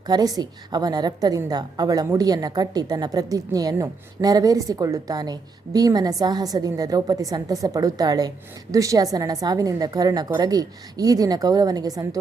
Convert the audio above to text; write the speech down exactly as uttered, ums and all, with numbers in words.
ಕರೆಸಿ ಅವನ ರಕ್ತದಿಂದ ಅವಳ ಮುಡಿಯನ್ನು ಕಟ್ಟಿ ತನ್ನ ಪ್ರತಿಜ್ಞೆಯನ್ನು ನೆರವೇರಿಸಿಕೊಳ್ಳುತ್ತಾನೆ. ಭೀಮನ ಸಾಹಸದಿಂದ ದ್ರೌಪದಿ ಸಂತಸ ಪಡುತ್ತಾಳೆ. ದುಶ್ಯಾಸನನ ಸಾವಿನಿಂದ ಕರ್ಣ ಕೊರಗಿ ಈ ದಿನ ಕೌರವನಿಗೆ ಸಂತೋಷ.